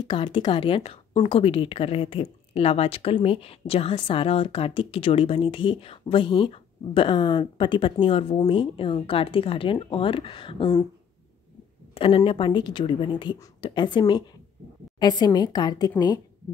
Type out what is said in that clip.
कार्तिक आर्यन उनको भी डेट कर रहे थे। लव आजकल में जहां सारा और कार्तिक की जोड़ी बनी थी, वहीं पति पत्नी और वो में कार्तिक आर्यन और अनन्या पांडे की जोड़ी बनी थी। तो ऐसे में कार्तिक ने।